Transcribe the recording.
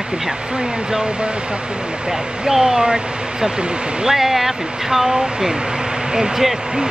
I can have friends over, something in the backyard, something we can laugh and talk and just be.